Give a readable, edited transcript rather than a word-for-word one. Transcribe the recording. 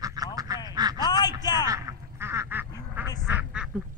Away. Lie down. You listen.